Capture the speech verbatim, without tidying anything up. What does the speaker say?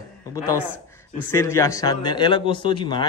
Vou botar os, o selo de achado dela. Ela gostou demais.